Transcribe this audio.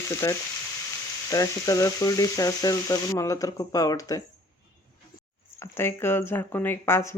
दिसत आहेत. तर अशी कलरफुल डिश असेल तर मला तर खूप आवडते. आता एक झाकून एक 5.